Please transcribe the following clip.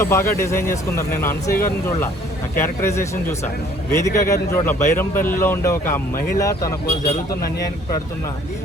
బాగా డిజైన్ చేసుకున్నారు. నేను అనసూయ గారిని చూడాల, ఆ క్యారెక్టరైజేషన్ చూసా. వేదిక గారిని చూడాల. బైరంపల్లిలో ఉండే ఒక మహిళ తనకు జరుగుతున్న అన్యాయానికి పడుతున్న